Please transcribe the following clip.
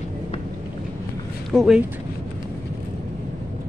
Oh, wait.